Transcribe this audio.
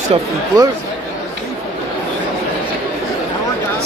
Stuff from Blue.